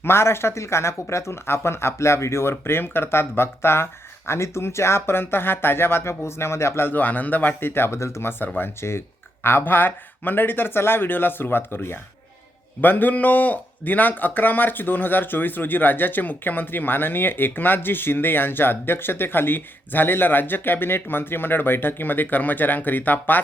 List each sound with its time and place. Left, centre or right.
0.0 s speech: left
6.8 s a man's voice: left
7.9 s a man's voice: left